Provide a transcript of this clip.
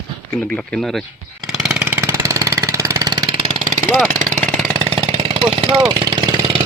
Naglaki na rin. La! Tapos na oh.